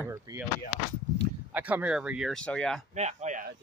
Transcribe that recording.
Memorabilia. I come here every year, so yeah. Yeah, oh yeah.